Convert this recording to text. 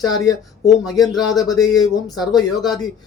ஓம் மகேந்திராதிபதியே ஓம் சர்வ யோகாதி.